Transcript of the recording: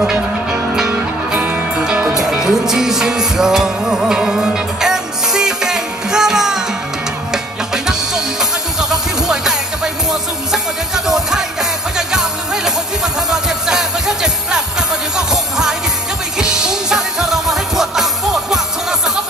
ก็แค่คืนที่ฉันโสด MC เก่งเข้ามา อย่าไปนั่งจมปักอยู่กับรักที่ห่วยแตกจะไปมัวซึมซักประเดี๋ยวจะโดนไข้แดดพยายามลืมให้เราคนที่มันทำเราเจ็บแสบมันแค่เจ็บแปลบแต่ประเดี๋ยวก็คงหายดีอย่าไปคิดฟุ้งซ่านให้เธอเรามาให้ปวดตามโปวดวางโทรศัพท์แล้ว